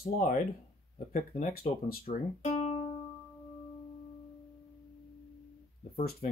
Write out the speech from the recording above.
Slide, I pick the next open string, the first finger.